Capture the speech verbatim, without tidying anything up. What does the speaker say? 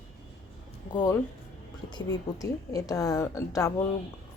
গোল পৃথিবী পুঁতি, এটা ডাবল।